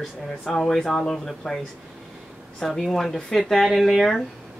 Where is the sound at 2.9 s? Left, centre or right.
Centre.